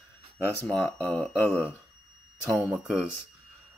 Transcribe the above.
That's my other Tomicus.